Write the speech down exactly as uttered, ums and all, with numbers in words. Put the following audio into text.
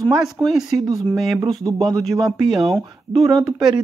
Mais conhecidos membros do bando de Lampião durante o período.